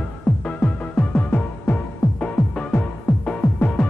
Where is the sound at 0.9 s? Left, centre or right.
Left.